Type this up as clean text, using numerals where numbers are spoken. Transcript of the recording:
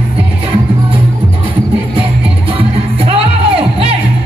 ¡Vamos, vamos! ¡Ey!